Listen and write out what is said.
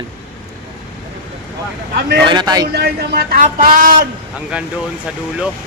Kami Okay na, tay. Tunay na matapang! Hanggang doon sa dulo.